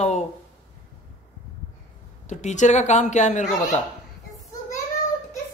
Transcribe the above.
वो तो टीचर का काम क्या है मेरे को बता। सुबह में उठ के।